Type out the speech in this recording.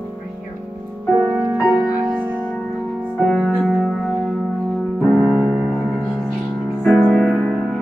Right here.